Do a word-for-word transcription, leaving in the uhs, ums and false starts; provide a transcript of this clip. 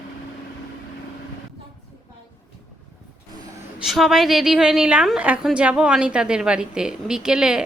সবাই রেডি হয়ে নিলাম, এখন যাব অনিতাদের বাড়িতে। বিকেলে।